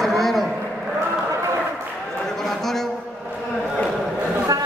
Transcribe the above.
Rivero. Recordatorio.